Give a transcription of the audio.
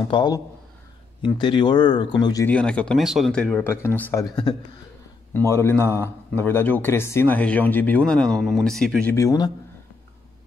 Paulo. Interior, como eu diria, né? Que eu também sou do interior, para quem não sabe. Eu moro ali na verdade, eu cresci na região de Ibiúna, né? No município de Ibiúna.